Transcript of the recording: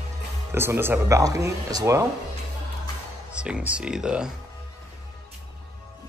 This one does have a balcony as well. So you can see the